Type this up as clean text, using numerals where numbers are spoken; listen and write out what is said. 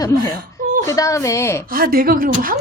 그 다음에 아, 내가 그럼.